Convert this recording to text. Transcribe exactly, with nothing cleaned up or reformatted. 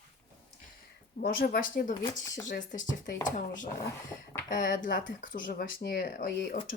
Może właśnie dowiecie się, że jesteście w tej ciąży. E, dla tych, którzy właśnie o jej oczekują.